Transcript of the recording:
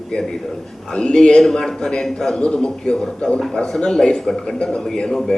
ಇತ್ಯಾದಿ ಇದರಲ್ಲಿ ಅಲ್ಲಿ ಏನು ಮಾಡ್ತಾನೆ ಅಂತ ಅನ್ನೋದು ಮುಖ್ಯ ಹೊರತು ಅವನ ಪರ್ಸನಲ್ ಲೈಫ್ ಕಟ್ಕೊಂಡು ನಮಗೇನೋ ಬೇಡ.